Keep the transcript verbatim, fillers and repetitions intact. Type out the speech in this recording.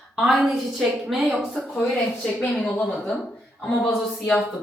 Aynı çiçek mi yoksa koyu renk çiçek mi emin olamadım. Ama vazo siyahtı.